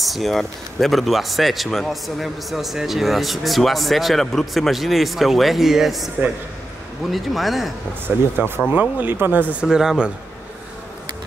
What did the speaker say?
Senhora. Lembra do A7, mano? Nossa, eu lembro do seu A7. Nossa, se o A7 era bruto, você imagina esse que é o RS7. Bonito demais, né? Nossa, ali tem uma Fórmula 1 ali pra nós acelerar, mano.